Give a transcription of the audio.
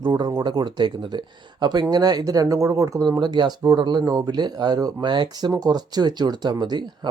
ബ്രൂഡറും കൂടെ കൊടുത്തേക്കുന്നത്. അപ്പോൾ ഇങ്ങനെ ഇത് രണ്ടും കൂടെ കൊടുക്കുമ്പോൾ നമ്മൾ ഗ്യാസ് ബ്രൂഡറിൽ നോബിൽ ആ ഒരു മാക്സിമം കുറച്ച് വെച്ച് കൊടുത്താൽ മതി.